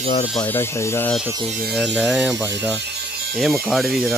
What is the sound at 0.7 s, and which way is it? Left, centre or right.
Speech, left.